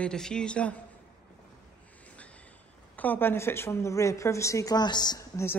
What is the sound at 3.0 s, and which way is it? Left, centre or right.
A woman's voice, centre.